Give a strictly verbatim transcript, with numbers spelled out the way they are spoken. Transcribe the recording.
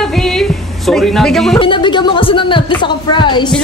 Sorry na, Bigyan mo, pinabigyan mo kasi ng milk tea saka fries.